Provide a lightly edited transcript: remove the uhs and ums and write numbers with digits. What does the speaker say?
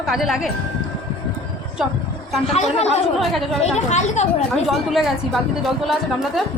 কাজে লাগে। চ, চান টান করে নে, ঘাম শুকনো হয়ে গেছে, চল চান করে। আমি জল তুলে গেছি, বালতিতে জল তোলা আছে গামলাতে।